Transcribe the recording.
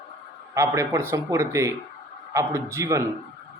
આપણે પણ સંપૂર્ણ રીતે આપણું જીવન.